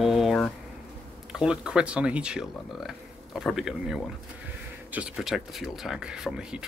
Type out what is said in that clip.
Or call it quits on a heatshield under there. I'll probably get a new one just to protect the fuel tank from the heat